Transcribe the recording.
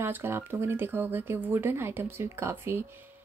आजकल आप लोगों ने देखा होगा कि वुडन आइटम्स भी काफ़ी।